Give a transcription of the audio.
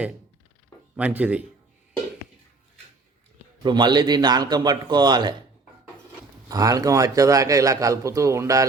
మంచిది. ఇప్పుడు మళ్ళీ దీన్ని ఆనకం పట్టుకోవాలి. ఆనకం వచ్చేదాకా ఇలా కలుపుతూ ఉండాలి.